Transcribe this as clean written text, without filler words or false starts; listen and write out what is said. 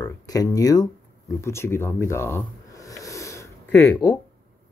Can you? 를 붙이기도 합니다. 오케이. 어?